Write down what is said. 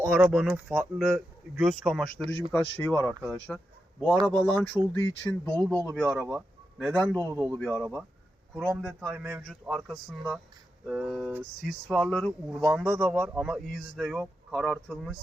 Arabanın farklı göz kamaştırıcı birkaç şeyi var arkadaşlar. Bu araba Launch olduğu için dolu dolu bir araba. Neden dolu dolu bir araba? Krom detay mevcut arkasında. Sis farları Urban'da da var ama Easy'de yok. Karartılmış.